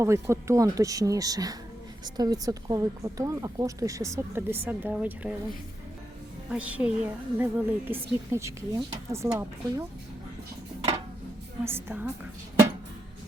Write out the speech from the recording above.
Котон, точніше. 100% котон, а коштує 659 гривень. А ще є невеликі смітнички з лапкою. Ось так.